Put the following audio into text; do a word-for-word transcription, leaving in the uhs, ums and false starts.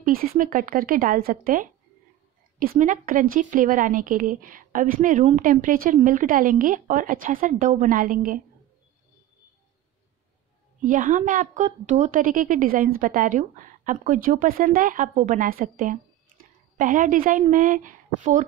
Pieces में cut करके डाल सकते हैं, इसमें ना क्रंची फ्लेवर आने के लिए। अब इसमें room temperature milk डालेंगे और अच्छा सा डो बना लेंगे। यहाँ मैं आपको दो तरीके के डिज़ाइंस बता रही हूँ, आपको जो पसंद आए आप वो बना सकते हैं। पहला डिज़ाइन मैं फोर।